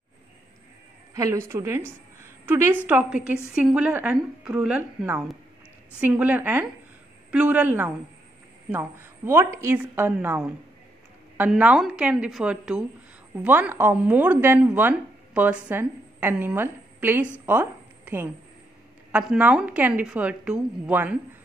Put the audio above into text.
Hello students, today's topic is singular and plural noun. Singular and plural noun. Now, what is a noun? A noun can refer to one or more than one person, animal, place or thing. A noun can refer to one